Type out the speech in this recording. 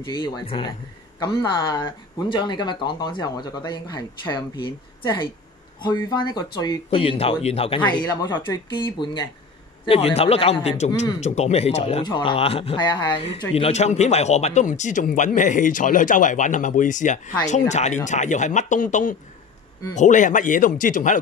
主要位置嘅。咁啊，館長你今日講講之後，我就覺得應該係唱片，即係去翻一個最個源頭基本源頭緊要啲。係啦，冇錯，最基本嘅。因為源頭都搞唔掂，仲講咩器材咧？冇錯啦，係嘛？係啊係啊，要最原來唱片為何物都唔知，仲揾咩器材咧？去周圍揾係咪冇意思啊？係啦。沖茶連茶葉係乜東東，普洱係乜嘢都唔知，仲喺度。